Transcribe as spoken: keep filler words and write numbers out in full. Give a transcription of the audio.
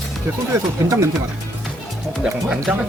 제 소스에서 된장 냄새가 나. 어, 근데 약간 간장.